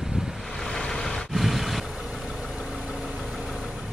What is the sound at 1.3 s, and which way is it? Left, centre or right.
Vehicle, centre.